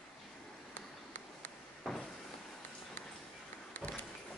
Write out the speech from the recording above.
(no speech)